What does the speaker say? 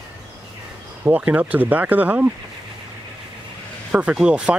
Walking up to the back of the home, perfect little fire.